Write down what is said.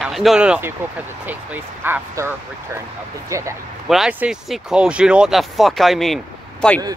No, no, no. Sequel because it takes place after Return of the Jedi. When I say sequels, you know what the fuck I mean. Fine.